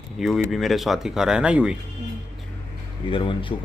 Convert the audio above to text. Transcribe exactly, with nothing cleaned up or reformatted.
UV भी मेरे साथ ही खा रहा है ना यूवी। इधर वंशु।